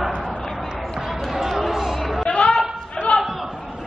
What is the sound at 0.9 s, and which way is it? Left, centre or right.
Basketball bounce, centre.